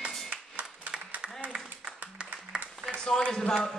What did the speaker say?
Thanks. Next song is about